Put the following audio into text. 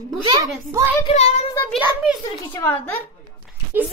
Bu Ve bu hacker aranızda bilen bir sürü kişi vardır.